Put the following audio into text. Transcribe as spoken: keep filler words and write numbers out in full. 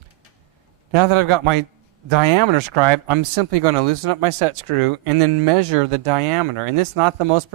Now that I've got my diameter scribed, I'm simply gonna loosen up my set screw and then measure the diameter. And this is not the most